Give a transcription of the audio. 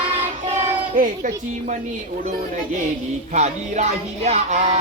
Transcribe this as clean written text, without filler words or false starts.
एक चिमणी उडून गेली, खाली राहिल्या.